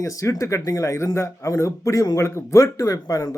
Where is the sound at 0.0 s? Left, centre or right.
Left.